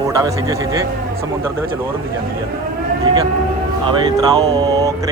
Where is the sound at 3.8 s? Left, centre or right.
Centre.